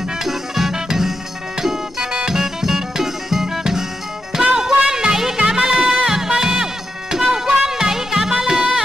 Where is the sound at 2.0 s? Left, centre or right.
Right.